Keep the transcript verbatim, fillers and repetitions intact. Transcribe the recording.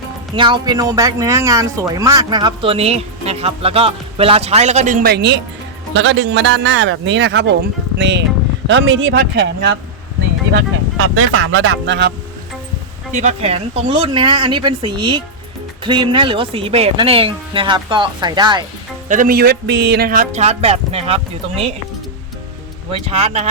เงา piano black นะฮะงานสวยมากนะครับตัวนี้นะครับ แล้วก็เวลาใช้แล้วก็ดึงไปอย่างนี้ แล้วก็ดึงมาด้านหน้าแบบนี้นะครับผมนี่แล้วมีที่พักแขนครับนี่ที่พักแขนปรับได้ สาม ระดับนะครับ ที่พักแขนตรงรุ่นนะฮะอันนี้เป็นสี ครีมนะหรือว่าสีเบจนั่นเองนะครับ ก็ใส่ได้ แล้วจะมี ยู เอส บี นะครับชาร์จแบตนะครับ อยู่ตรงนี้ ไว้ชาร์จนะฮะ